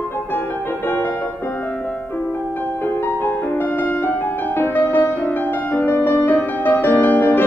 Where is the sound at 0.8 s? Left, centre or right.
Left.